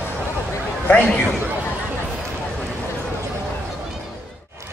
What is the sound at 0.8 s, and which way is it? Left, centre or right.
Speech, left.